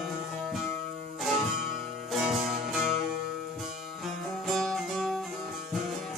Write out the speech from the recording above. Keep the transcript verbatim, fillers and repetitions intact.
(no speech)